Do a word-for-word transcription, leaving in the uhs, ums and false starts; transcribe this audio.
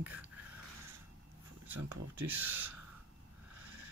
For example, this.